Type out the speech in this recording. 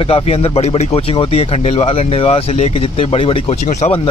काफ़ी अंदर बड़ी बड़ी कोचिंग होती है, खंडेलवाल अंडेलवाल से लेके जितने बड़ी बड़ी कोचिंग है सब अंदर।